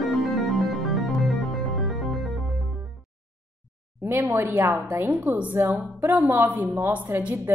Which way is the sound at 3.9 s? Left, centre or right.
Right.